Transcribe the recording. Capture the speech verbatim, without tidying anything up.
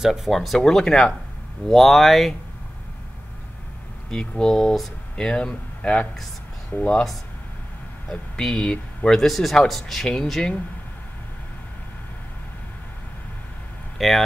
Form. So we're looking at y equals mx plus a b, where this is how it's changing. And